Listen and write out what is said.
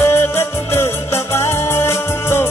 គិតរឿងសបាយ។